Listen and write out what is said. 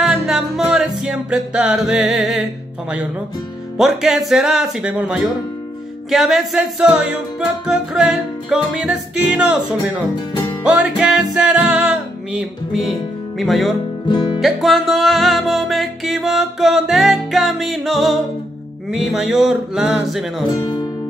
Enamore siempre tarde. Fa mayor, ¿no? ¿Por qué será, si bemol mayor, que a veces soy un poco cruel con mi destino, sol menor? ¿Por qué será mi mayor, que cuando amo me equivoco de camino? Mi mayor, la si menor.